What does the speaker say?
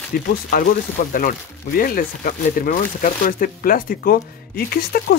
Tipo algo de su pantalón. Muy bien, le terminamos de sacar todo este plástico. ¿Y qué es esta cosa?